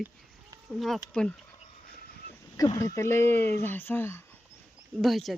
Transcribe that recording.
आणि आज पण कपडे तर लय झासा धुवायच्या.